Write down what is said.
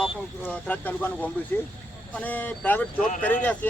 આપણું થરાદ તાલુકાનું ગામડું છે અને પ્રાઇવેટ જોબ કરી રહ્યા છે.